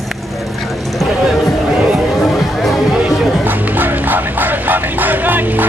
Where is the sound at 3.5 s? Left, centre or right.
Right.